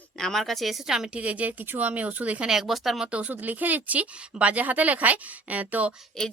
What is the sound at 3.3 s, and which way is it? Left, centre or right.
Speech, right.